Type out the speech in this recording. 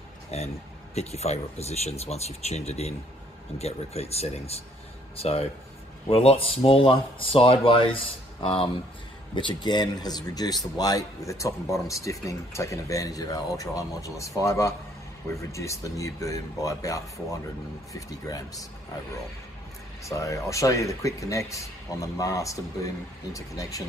and pick your favorite positions once you've tuned it in and get repeat settings. So we're a lot smaller sideways, which again has reduced the weight with the top and bottom stiffening, taking advantage of our ultra high modulus fiber. We've reduced the new boom by about 450 grams overall. So I'll show you the quick connect on the mast and boom interconnection.